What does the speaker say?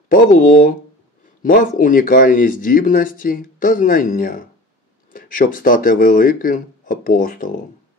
Павло мав унікальні здібності та знання, щоб стати великим апостолом.